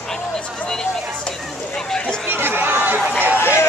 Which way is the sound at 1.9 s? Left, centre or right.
Centre.